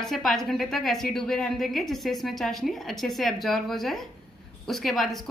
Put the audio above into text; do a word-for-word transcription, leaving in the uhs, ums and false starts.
से पाँच घंटे तक ऐसे ही डूबे रहने देंगे, जिससे इसमें चाशनी अच्छे से एब्जॉर्ब हो जाए। उसके बाद इसको।